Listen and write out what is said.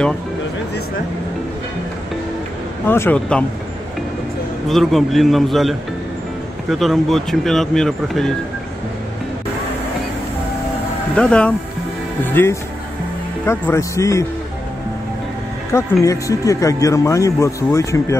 Pelo menos isso, né? А наша вот там, в другом длинном зале, в котором будет чемпионат мира проходить. Да-да, здесь, как в России, как в Мексике, как в Германии, будет свой чемпионат.